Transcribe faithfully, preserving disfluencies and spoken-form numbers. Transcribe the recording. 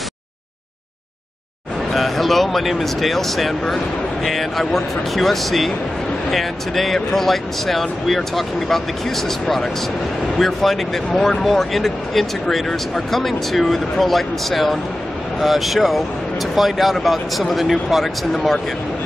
Uh, hello, my name is Dale Sandberg, and I work for Q S C. And today at ProLight and Sound, we are talking about the Q S Y S products. We are finding that more and more integrators are coming to the ProLight and Sound uh, show to find out about some of the new products in the market.